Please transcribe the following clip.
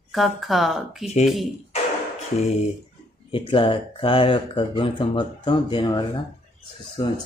కఖ కి కి. ఇట్లా కా యొక్క గుణితం మొత్తం దీనివల్ల.